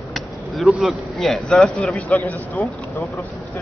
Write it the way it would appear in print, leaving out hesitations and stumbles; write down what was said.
Zrób log... Nie, zamiast to zrobić logiem ze 100, to po prostu.